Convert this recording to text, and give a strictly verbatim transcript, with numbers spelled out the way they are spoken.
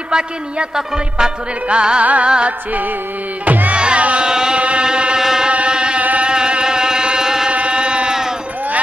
পাকে নিয়ে তখন ওই পাথরের কাছে।